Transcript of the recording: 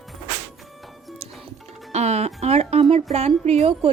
আর আমার প্রাণপ্রিয়।